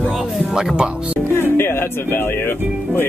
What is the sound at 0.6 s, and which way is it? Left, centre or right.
Speech, centre.